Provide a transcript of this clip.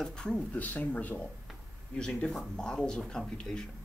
Have proved the same result using different models of computation.